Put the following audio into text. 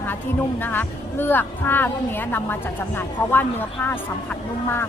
ที่นุ่มนะคะ เลือกผ้ารุ่นนี้นำมาจัดจำหน่ายเพราะว่าเนื้อผ้าสัมผัสนุ่มมาก